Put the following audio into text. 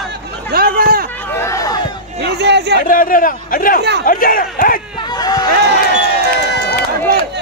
Easy easy. அட்ரா அட்ரா அட்ரா அட்ரா.